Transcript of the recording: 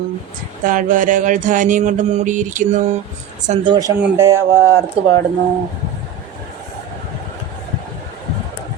താഴ്വരകൾ ധാന്യംകൊണ്ട് മൂടിയിരിക്കുന്നു. സന്തോഷംകൊണ്ട് അവ ആർത്തുപാടുന്നു.